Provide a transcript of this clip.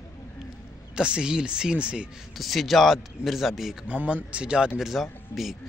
तसहील scene से, तो Sajjad Mirza bag, Mohammad Sajjad Mirza bag.